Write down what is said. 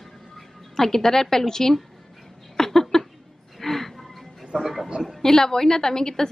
A quitarle el peluchín. Y la boina también quita.